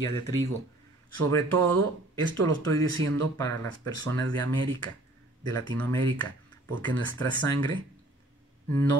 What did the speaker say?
De trigo. Sobre todo, esto lo estoy diciendo para las personas de América, de Latinoamérica, porque nuestra sangre no